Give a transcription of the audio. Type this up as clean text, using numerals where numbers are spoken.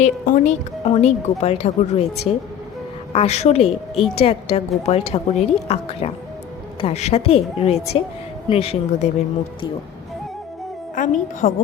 অনেক অনেক গোপাল ঠাকুর রয়েছে। আসলে এইটা একটা গোপাল ঠাকুরেরই আখড়া, তার সাথে রয়েছে নৃসিংহদেবের মূর্তিও। আমি।